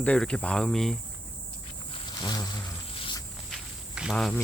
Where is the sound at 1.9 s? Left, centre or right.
Centre.